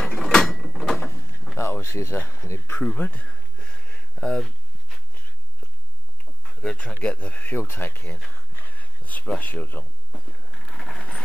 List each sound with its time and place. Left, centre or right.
0.1 s mechanisms: centre
1.6 s speech: left
2.4 s speech: left
2.8 s speech: centre
3.3 s a sound: centre
6.4 s speech: centre; by 8.2 s left
8.5 s a sound: left
9.4 s speech: left
10.1 s a sound: centre